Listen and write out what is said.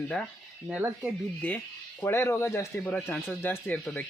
ನೆಲಕ್ಕೆ ಬಿದ್ದು ಕೊಳೆ ರೋಗ ಜಾಸ್ತಿ ಬರೋ ಚಾನ್ಸಸ್ ಜಾಸ್ತಿ ಇರ್ತದೆ.